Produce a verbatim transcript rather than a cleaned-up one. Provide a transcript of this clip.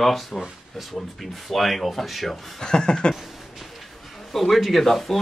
Asked for. This one's been flying off the shelf. Well, where'd you get that phone?